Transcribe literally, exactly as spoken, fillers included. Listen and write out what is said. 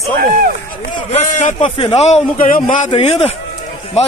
Somos classificados para a final, não ganhamos nada ainda. Mas